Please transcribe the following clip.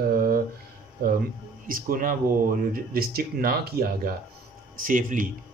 इसको ना वो रिस्ट्रिक्ट ना किया गया सेफली।